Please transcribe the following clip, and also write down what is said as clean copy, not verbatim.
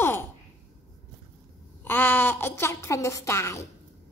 It dropped from the sky.